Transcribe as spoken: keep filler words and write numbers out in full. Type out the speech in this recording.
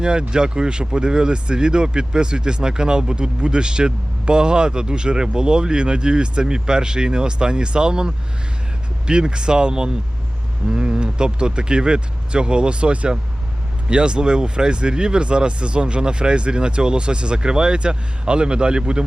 Дякую, що подивились це відео. Підписуйтесь на канал, бо тут буде ще багато дуже риболовлі. І надіюсь, це мій перший і не останній salmon. Pink salmon, тобто такий вид цього лосося. Я зловив у Fraser River. Зараз сезон вже на Фрейзері на цього лосося закривається, але ми далі будемо.